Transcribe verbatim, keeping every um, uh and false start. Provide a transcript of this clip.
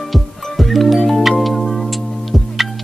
(no speech)